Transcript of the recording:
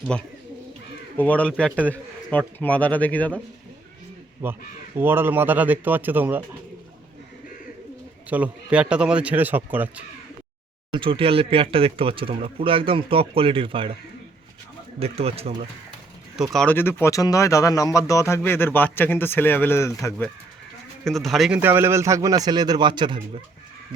বাহ, ওভারঅল পেয়ারটা নট মাদাটা দেখি দাদা। বাহ, ওভারঅল মাদাটা দেখতে পাচ্ছ তোমরা। চলো পেয়ারটা তোমাদের ছেড়ে শখ করাচ্ছি। চটিয়ালের পেয়ারটা দেখতে পাচ্ছ তোমরা, পুরো একদম টপ কোয়ালিটির পায়রা দেখতে পাচ্ছ তোমরা। তো কারো যদি পছন্দ হয় দাদার নাম্বার দেওয়া থাকবে। এদের বাচ্চা কিন্তু ছেলে অ্যাভেলেবেল থাকবে, কিন্তু ধাড়ি কিন্তু অ্যাভেলেবেল থাকবে না, ছেলে এদের বাচ্চা থাকবে।